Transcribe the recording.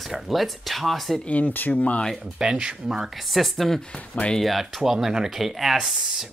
Let's toss it into my benchmark system, my 12900KS.